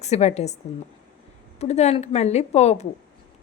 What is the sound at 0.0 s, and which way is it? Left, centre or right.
A woman's voice, left.